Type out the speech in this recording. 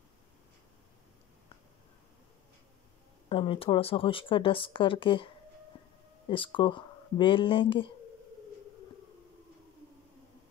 हमें थोड़ा सा खुश्का डस्ट करके इसको बेल लेंगे।